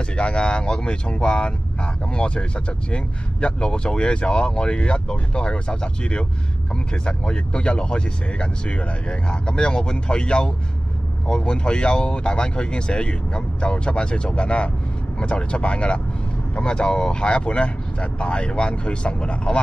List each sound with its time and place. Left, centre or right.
0.1 s speech: left